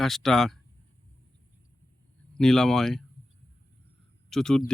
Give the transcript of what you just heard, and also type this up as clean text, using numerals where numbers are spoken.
আকাশটা নীলাময়, চতুর্দিকে।